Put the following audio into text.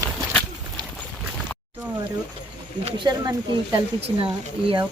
వారు ఈ ఫిషర్మెన్కి కల్పించిన ఈ